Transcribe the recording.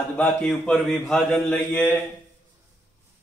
બાદબાકી ઉપર વિભાજન લઈએ.